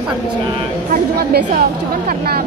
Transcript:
Hari Jumat besok, cuman karena